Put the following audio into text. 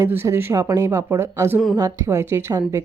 दुसऱ्या दिवशी आपण हे पापड अजून उन्हात ठेवायचे छानपैकी.